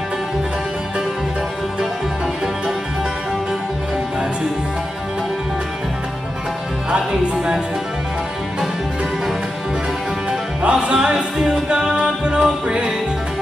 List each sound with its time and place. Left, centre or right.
6.9 s music: right
10.6 s music: right